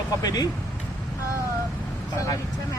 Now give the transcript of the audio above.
Company เออ service ใช่ไหม